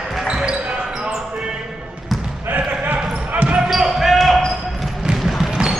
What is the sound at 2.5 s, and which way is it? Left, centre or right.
Basketball bounce, right.